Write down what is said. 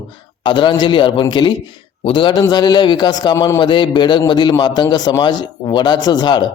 आदरांजली अर्पण केली. उद्घाटन झालेल्या विकास कामांमध्ये बेडगमधील मातंग समाज वडाचं झाड.